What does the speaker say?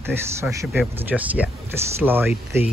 This, I should be able to just, yeah, just slide the